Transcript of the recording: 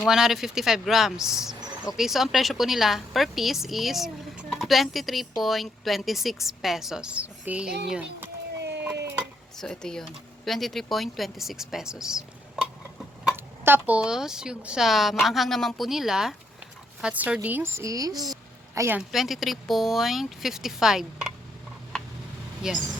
155 grams. Okay, so ang presyo po nila per piece is 23.26 pesos. Okay, yun yun. So, ito yun. 23.26 pesos. Tapos, yung sa maanghang naman po nila, hot sardines is, ayan, 23.55. Yes.